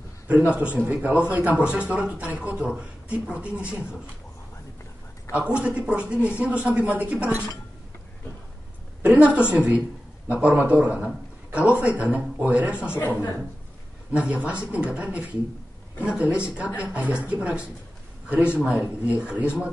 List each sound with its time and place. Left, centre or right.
0.7 s speech: centre
5.3 s speech: centre
9.0 s speech: centre
11.1 s a sound: centre
11.8 s speech: centre
12.9 s speech: left
14.1 s speech: centre
18.8 s speech: centre